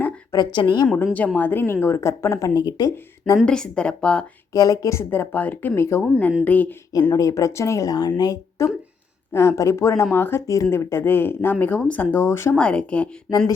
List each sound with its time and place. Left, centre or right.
0.3 s a woman's voice: left
1.4 s speech: left
2.6 s speech: left
3.4 s speech: centre
4.5 s speech: left
5.1 s speech: left
5.7 s speech: left
6.0 s speech: centre
7.1 s speech: left
8.6 s speech: left
10.4 s speech: left
12.5 s speech: centre